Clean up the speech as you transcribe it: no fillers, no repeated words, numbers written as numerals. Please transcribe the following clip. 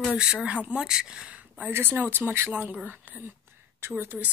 Really sure how much, but I just know it's much longer than 2 or 3.